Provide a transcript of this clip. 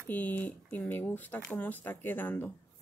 Y me gusta cómo está quedando.